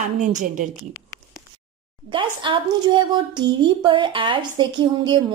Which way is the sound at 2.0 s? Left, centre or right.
Centre.